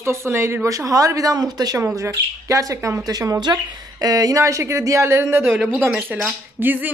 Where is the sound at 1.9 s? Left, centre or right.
Right.